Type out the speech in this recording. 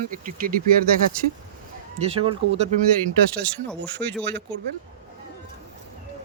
একটি teddy pair দেখাচ্ছি। যে সকল কবুতর প্রেমীদের ইন্টারেস্ট আছেন, অবশ্যই যোগাযোগ করবেন।